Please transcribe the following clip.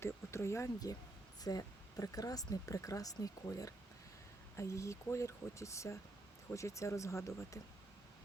У троянді це прекрасний, прекрасний колір, а її колір хочеться розгадувати.